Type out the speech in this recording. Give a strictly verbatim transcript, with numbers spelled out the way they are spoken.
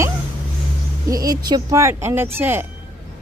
You eat your part and that's it.